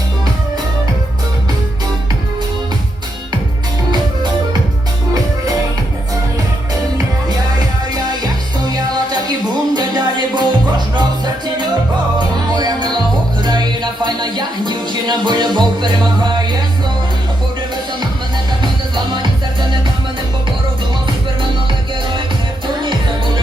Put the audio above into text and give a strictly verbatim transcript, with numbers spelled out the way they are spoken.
Україна — це моє ім'я. Я, я, я, як стояла, так і буде далі, бо у кожного в серці любов. Моя мила Україна, файна я дівчина, бо любов перемагає зло. Подивися на мене, так мене зламані серце не каменем, бо ворог думав супермен, але герой криптоніт. Буде.